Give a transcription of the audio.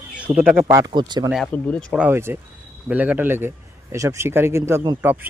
সুতোটাকে পাট করছে, মানে এত দূরে ছোড়া হয়েছে বেলেঘাটা লেকে। এসব শিকারি কিন্তু একদম টপ।